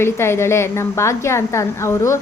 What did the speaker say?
ಬೆಳೀತಾ ಇದ್ದಾಳೆ, ನಮ್ಮ ಭಾಗ್ಯ ಅಂತ ಅವರು.